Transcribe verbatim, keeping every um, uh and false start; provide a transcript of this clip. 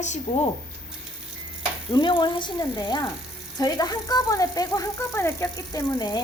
하시고 음용을 하시는데요. 저희가 한꺼번에 빼고 한꺼번에 꼈기 때문에.